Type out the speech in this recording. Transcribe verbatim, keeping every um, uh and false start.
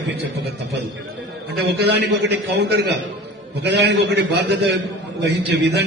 చెప్పక తప్పదు. అంటే ఒకదానికొకటి కౌంటర్ గా, ఒకదానికొకటి బాధ్యత వహించే విధంగా.